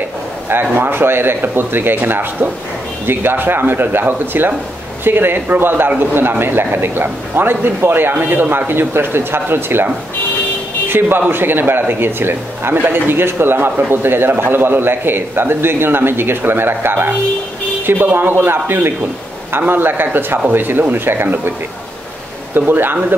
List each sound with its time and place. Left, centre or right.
0.5 s a man's voice: right
10.9 s a man's voice: right